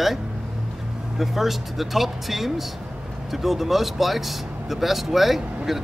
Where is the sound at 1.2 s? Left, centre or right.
Centre.